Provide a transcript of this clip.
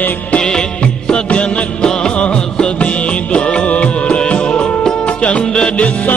کي صدين کان سڏيندو رهيو. چنڊ ڏسڻ.